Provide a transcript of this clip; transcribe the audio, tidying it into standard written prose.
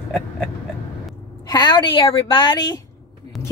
Howdy, everybody.